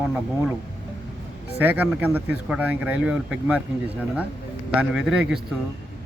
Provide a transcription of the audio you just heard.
ఉన్న భూములు సేకరణ కింద తీసుకోవడానికి రైల్వే వాళ్ళు పెగ్ మార్కింగ్ చేసినందున దాన్ని వ్యతిరేకిస్తూ.